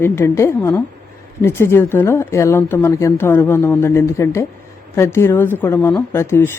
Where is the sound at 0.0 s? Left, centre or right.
Centre.